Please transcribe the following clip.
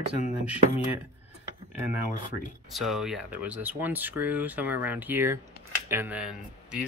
And then shimmy it, and now we're free. So yeah, there was this one screw somewhere around here, and then these.